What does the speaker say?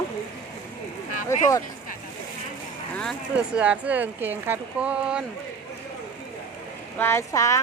เอ้ยโทษ ซื้อเสื้อซื้อกางเกงค่ะทุกคน ลายช้าง